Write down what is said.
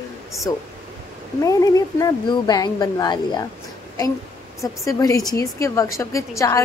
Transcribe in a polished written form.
सो मैंने भी अपना ब्लू बैंड बनवा लिया। एंड सबसे बड़ी चीज़ कि वर्कशॉप के 4